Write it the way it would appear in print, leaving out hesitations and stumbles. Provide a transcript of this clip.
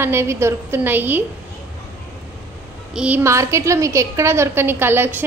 అనేవి దొరుకుతున్నాయి. ఈ మార్కెట్లో మీకు ఎక్కడా దొరకని కలెక్షన్.